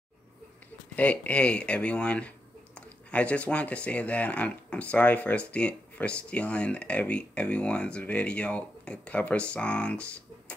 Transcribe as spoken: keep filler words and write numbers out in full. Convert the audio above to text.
Hey, hey, everyone. I just wanted to say that I'm I'm sorry for ste- for stealing every everyone's video uh, cover songs.